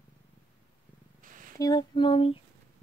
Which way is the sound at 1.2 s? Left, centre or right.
Right.